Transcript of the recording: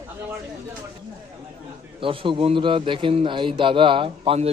দর্শক বন্ধুরা দেখেন, এই দাদা পাঞ্জাবি।